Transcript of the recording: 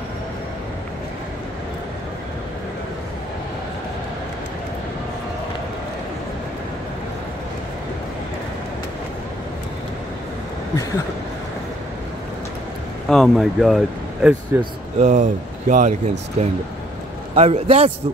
Oh my God. It's just, oh God, I can't stand it. That's the